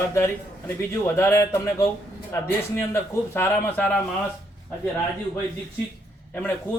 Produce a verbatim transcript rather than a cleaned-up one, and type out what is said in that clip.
જવાબદારી. અને બીજું વધારે તમને કહું, આ દેશની અંદર ખૂબ સારામાં સારા માણસ આજે રાજીવભાઈ દીક્ષિત, એમણે ખૂબ.